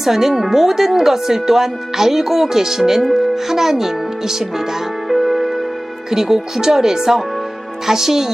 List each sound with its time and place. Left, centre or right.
0.0 s speech: centre
5.0 s music: centre
6.1 s speech: centre